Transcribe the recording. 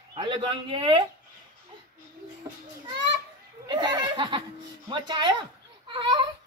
Hello गङ्गे, मजा आयो।